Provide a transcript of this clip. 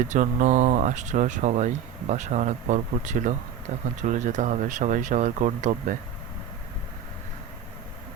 জন্য আসছিল সবাই, বাসা অনেক ভরপুর ছিল। তো এখন চলে যেতে হবে সবাই সবার গন্তব্যে।